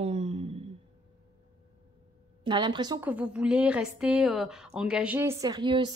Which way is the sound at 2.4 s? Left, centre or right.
Centre.